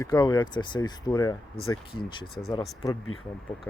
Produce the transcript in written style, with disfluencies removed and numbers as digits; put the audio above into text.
Цікаво, як ця вся історія закінчиться. Зараз пробіг вам покажу.